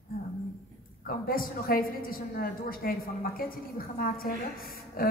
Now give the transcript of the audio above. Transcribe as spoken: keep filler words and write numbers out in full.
Um, ik kan het beste nog even, dit is een uh, doorsnede van de maquette die we gemaakt hebben.